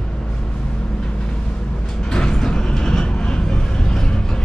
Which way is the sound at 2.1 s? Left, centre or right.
Centre.